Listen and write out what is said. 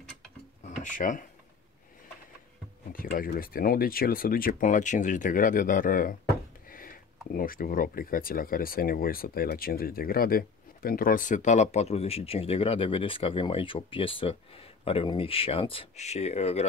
Așa. Tirajul este nou, deci el se duce până la 50 de grade, dar nu știu vreo aplicație la care să ai nevoie să tai la 50 de grade. Pentru a-l seta la 45 de grade, vedeți că avem aici o piesă, are un mic șanț și